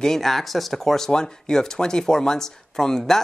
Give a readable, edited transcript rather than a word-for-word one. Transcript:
Gain access to course 1. You have 24 months from that